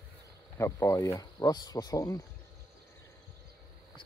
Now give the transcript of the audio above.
Helped by Ross Horton.